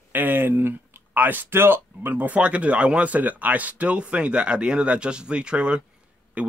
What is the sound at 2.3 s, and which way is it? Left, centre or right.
Speech, centre.